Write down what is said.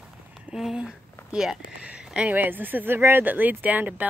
Yeah. Anyways, this is the road that leads down to Bell.